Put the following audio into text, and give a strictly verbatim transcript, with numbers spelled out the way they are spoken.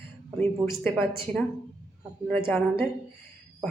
আমি বুঝতে পারছি না, আপনারা জানালে।